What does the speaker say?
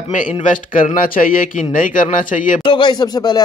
में इन्वेस्ट करना चाहिए कि नहीं करना चाहिए। तो गाइस सबसे पहले।